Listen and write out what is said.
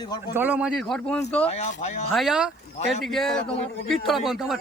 জলমাঝির ঘর পর্যন্ত, ভায়া এদিকে তোমার পীরতলা পর্যন্ত। আমার।